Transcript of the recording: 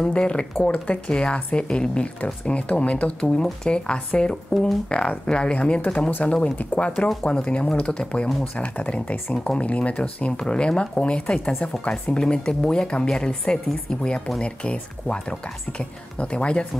De recorte que hace el Viltrox. En estos momentos tuvimos que hacer un alejamiento, estamos usando 24, cuando teníamos el otro te podíamos usar hasta 35 milímetros sin problema. Con esta distancia focal simplemente voy a cambiar el settings y voy a poner que es 4K, así que no te vayas.